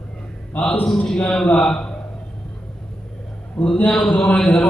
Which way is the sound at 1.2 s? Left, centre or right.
Left.